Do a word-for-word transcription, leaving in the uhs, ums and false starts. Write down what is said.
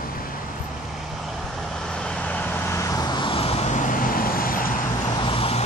(no speech)